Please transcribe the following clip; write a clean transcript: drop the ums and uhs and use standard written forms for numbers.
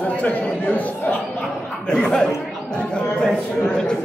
Sexual abuse. They got.